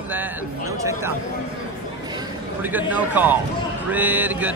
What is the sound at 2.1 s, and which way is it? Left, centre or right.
A man's voice, centre.